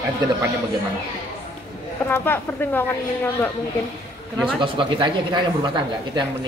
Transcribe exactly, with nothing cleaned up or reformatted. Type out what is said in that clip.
Nanti ke depannya bagaimana? Kenapa pertimbangannya Mbak mungkin? Ya suka-suka kita aja, kita yang berumah tangga, kita yang.